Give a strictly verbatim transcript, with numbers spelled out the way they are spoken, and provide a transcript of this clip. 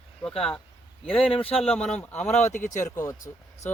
ఒక ఇరవై నిమిషాల్లో మనం అమరావతికి చేరుకోవచ్చు. సో.